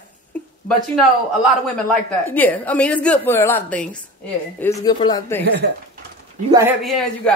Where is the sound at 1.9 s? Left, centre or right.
Centre.